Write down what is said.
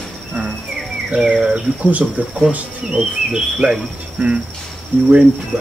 Because of the cost of the flight, he went by.